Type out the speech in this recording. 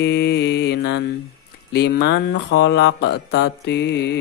Liman khalaqta.